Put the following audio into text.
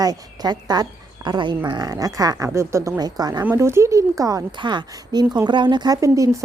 แคคตัสอะไรมานะคะเอาเริ่มต้นตรงไหนก่อนเอามาดูที่ดินก่อนค่ะ ดินของเรานะคะเป็นดิน